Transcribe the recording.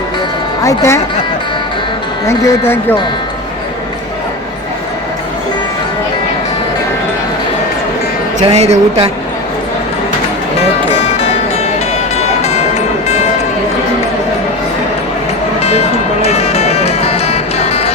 ಆಯ್ತಾ? Thank you, thank you. ಚೆನ್ನಾಗಿದೆ ಊಟ. ಓಕೆ.